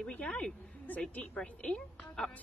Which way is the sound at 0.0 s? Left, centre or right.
Centre.